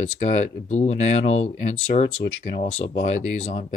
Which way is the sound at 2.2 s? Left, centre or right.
Left.